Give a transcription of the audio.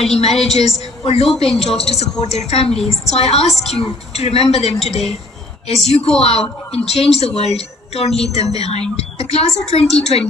Early marriages or low-paying jobs to support their families. So I ask you to remember them today. As you go out and change the world, don't leave them behind. The class of 2020.